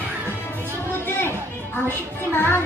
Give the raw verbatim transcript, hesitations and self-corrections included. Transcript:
친구들, 아쉽지만.